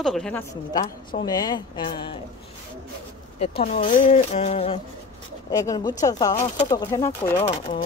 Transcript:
소독을 해놨습니다. 솜에 에탄올 액을 묻혀서 소독을 해놨고요.